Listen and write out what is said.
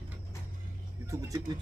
유튜브 찍고.